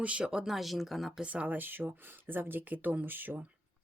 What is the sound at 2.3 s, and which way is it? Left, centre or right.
Speech, right.